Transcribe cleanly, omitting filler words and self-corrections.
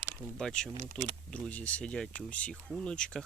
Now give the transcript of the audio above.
Бачимо, тут, друзі, сидять у всіх вулочках.